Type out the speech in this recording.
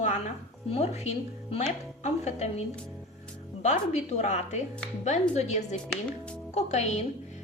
Морфін, метамфетамін, барбітурати, бензодіазепін, кокаїн.